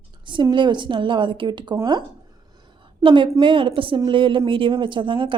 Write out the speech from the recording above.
சிம்லேயே வச்சு நல்லா வதக்கி விட்டுக்கோங்க. நம்ம எப்பவுமே அடுப்பை சிம்லேயே இல்லை மீடியமாக வச்சா தாங்க.